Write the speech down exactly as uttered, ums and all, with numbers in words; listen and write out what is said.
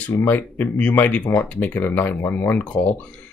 We might, you might even want to make it a nine one one call.